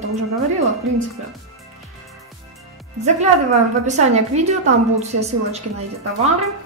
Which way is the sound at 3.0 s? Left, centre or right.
Centre.